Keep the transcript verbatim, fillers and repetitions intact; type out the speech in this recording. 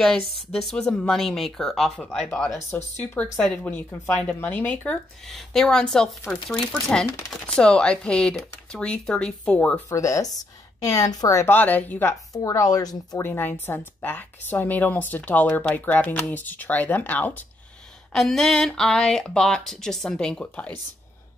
Guys, this was a money maker off of Ibotta, so super excited when you can find a money maker. They were on sale for three for ten, so I paid three thirty-four for this. And for Ibotta, you got four dollars and forty-nine cents back. So I made almost a dollar by grabbing these to try them out. And then I bought just some banquet pies.